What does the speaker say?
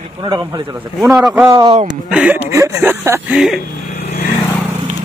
কোন রকম খালি চলেছে, কোন রকম।